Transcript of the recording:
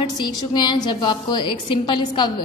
सीख चुके हैं। जब आपको एक सिंपल इसका।